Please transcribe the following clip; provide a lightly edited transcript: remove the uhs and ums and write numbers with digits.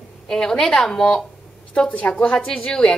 お値段も1つ180円。